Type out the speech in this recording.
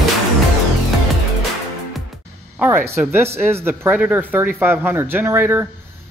All right, so this is the Predator 3500 generator.